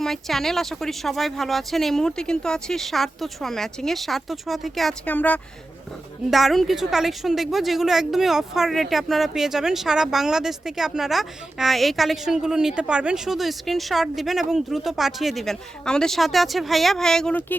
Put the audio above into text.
My channel. আশা করি সবাই ভালো আছেন। এই মুহূর্তে কিন্তু আছি সার্থ ছোঁয়া ম্যাচিংয়ে। সার্থ ছোঁয়া থেকে আজকে আমরা দারুণ কিছু কালেকশন দেখব, যেগুলো একদমই অফার রেটে আপনারা পেয়ে যাবেন। সারা বাংলাদেশ থেকে আপনারা এই কালেকশনগুলো নিতে পারবেন। শুধু স্ক্রিনশট দিবেন এবং দ্রুত পাঠিয়ে দিবেন। আমাদের সাথে আছে ভাইয়া। ভাইয়াগুলো কি